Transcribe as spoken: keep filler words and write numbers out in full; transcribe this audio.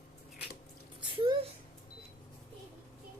Two.